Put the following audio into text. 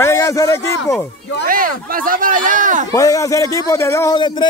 Pueden hacer equipo. Pasa para allá. Pueden hacer equipo de 2 o de 3.